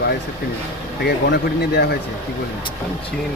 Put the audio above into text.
আইএসএফকে নিয়ে তাকে গণপিটুনি দেওয়া হয়েছে, কি বলবেন? আমি চিনি।